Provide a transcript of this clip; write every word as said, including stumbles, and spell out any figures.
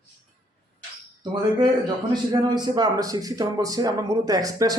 তোমাদেরকে যখনই শেখানো হয়েছে বা আমরা শিখছি, তখন বলছি আমরা মূলত এক্সপ্রেশন।